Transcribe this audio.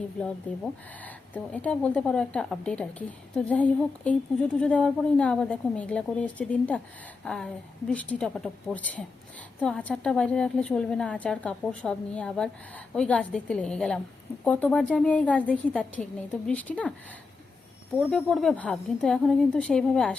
Blog দেবো। তো এটা বলতে পারো একটা আপডেট আর কি। তো যাই হোক, এই পুজো টুজো দেওয়ার পরেই না আবার দেখো মেঘলা করে এসছে দিনটা, আর বৃষ্টি টপাটপ পড়ছে। তো আচারটা বাইরে রাখলে চলবে না, আচার কাপড় সব নিয়ে আবার ওই গাছ দেখতে লেগে গেলাম। কতবার যে আমি এই গাছ দেখি তার ঠিক নেই। তো বৃষ্টি না পড়বে পড়বে ভাব, কিন্তু এখনও কিন্তু সেইভাবে।